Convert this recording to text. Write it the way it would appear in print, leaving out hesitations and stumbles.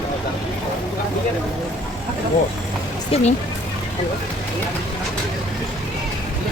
Excuse me.